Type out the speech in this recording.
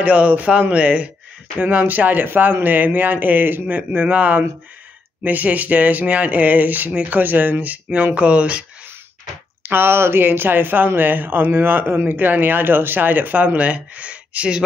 Adult family, my mum's side of family, my aunties, my mum, my sisters, my aunties, my cousins, my uncles, all the entire family on my granny adult side of family. She's.